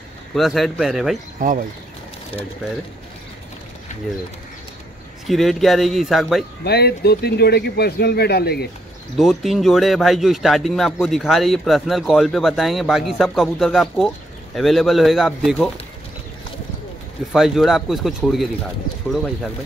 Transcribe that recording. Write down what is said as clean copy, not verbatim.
पूरा सेट पैर है भाई। हाँ भाई। सेट पैर है। ये देखो, इसकी रेट क्या रहेगी इसाक भाई? भाई 2-3 जोड़े की पर्सनल में डालेंगे। 2-3 जोड़े है भाई जो स्टार्टिंग में आपको दिखा रही है, पर्सनल कॉल पे बताएंगे। बाकी सब कबूतर का आपको अवेलेबल होएगा। आप देखो ये फर्स्ट जोड़ा आपको इसको छोड़ के दिखा दें। छोड़ो भाई इसाक भाई।